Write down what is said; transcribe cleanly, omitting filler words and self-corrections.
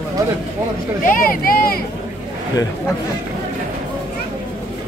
B, B.